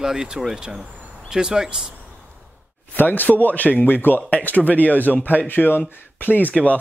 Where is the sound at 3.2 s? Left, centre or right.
Left.